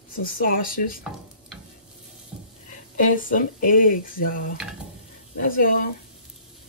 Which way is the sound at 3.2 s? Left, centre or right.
Left.